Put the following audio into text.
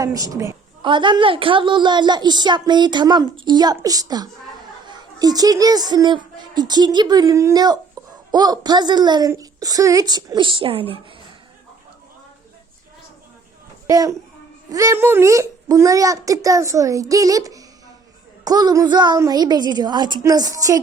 Gibi. Adamlar kablolarla iş yapmayı tamam iyi yapmış da. İkinci sınıf ikinci bölümde o puzzle'ların suyu çıkmış yani. Ve Mumi bunları yaptıktan sonra gelip kolumuzu almayı beceriyor. Artık nasıl çek.